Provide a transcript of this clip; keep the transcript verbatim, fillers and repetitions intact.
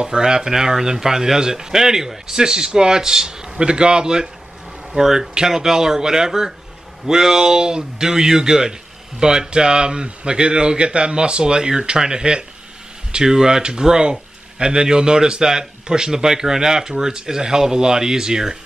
For half an hour and then finally does it. Anyway, sissy squats with a goblet or a kettlebell or whatever will do you good. But um, like it'll get that muscle that you're trying to hit to, uh, to grow, and then you'll notice that pushing the bike around afterwards is a hell of a lot easier.